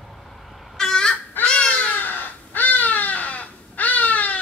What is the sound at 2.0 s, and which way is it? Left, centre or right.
Crow, left.